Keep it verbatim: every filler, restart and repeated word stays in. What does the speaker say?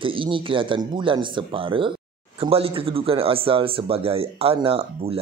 Ini kelihatan bulan separa, kembali ke kedudukan asal sebagai anak bulan.